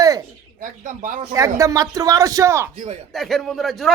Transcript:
একদম 1200। একদম মাত্র 1200। জি ভাইয়া। দেখেন বন্ধুরা, জোড়া।